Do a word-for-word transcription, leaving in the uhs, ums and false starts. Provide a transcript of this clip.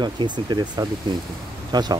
Quem se interessar do Quinto. Tchau, tchau.